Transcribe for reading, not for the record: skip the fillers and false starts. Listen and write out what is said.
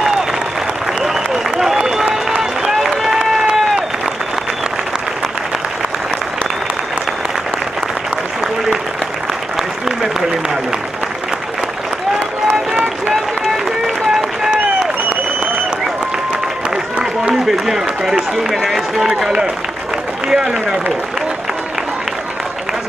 Ευχαριστώ πολύ. Ευχαριστούμε πολύ μάλλον. Ευχαριστούμε πολύ, παιδιά. Ευχαριστούμε, να είστε όλοι καλά. Τι άλλο να πω.